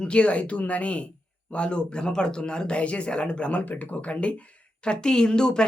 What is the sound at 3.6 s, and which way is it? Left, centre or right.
Speech, left.